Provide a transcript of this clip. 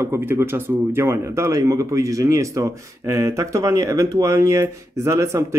Całkowitego czasu działania. Dalej mogę powiedzieć, że nie jest to taktowanie, ewentualnie zalecam tutaj